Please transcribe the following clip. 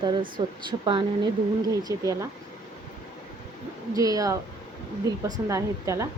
तर स्वच्छ पाण्याने धुवून घ्यायचे त्याला, जे दिलपसंद आहेत त्याला.